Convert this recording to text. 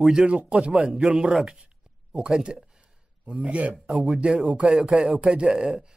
ويدير القطبان ديال مراكش، وكانت والنقاب. وكانت.